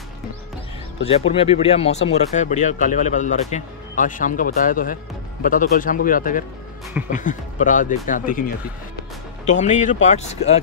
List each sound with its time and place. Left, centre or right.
1.0 s speech: centre
9.5 s speech: centre